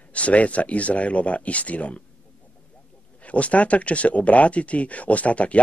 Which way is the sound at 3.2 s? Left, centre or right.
Left.